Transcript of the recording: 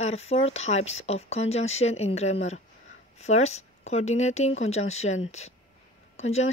Are four types of conjunction in grammar. First, coordinating conjunctions.